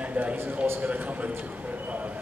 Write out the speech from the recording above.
And he's also going to come with two.